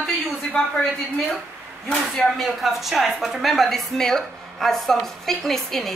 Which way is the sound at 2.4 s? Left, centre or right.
Centre.